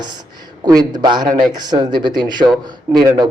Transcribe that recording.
Kuwait Bahrain exchange দেবে 399।